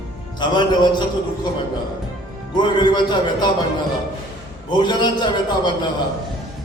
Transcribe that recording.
सामान्य माणसाचं दुःख मांडणारा, गोरगरिबांचा व्यथा मांडणारा, बहुजनांचा व्यथा मांडणारा.